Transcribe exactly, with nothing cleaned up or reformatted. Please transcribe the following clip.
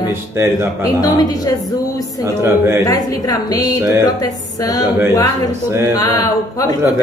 Mistério da palavra. Em nome de Jesus, Senhor, dás livramento, proteção, guarda de todo mal, cobre com